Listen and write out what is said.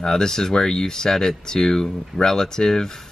This is where you set it to relative.